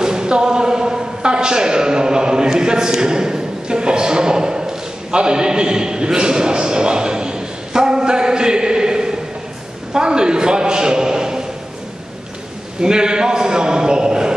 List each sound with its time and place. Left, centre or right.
0.0 s a sound: right
9.9 s a man's voice: right
12.8 s a man's voice: right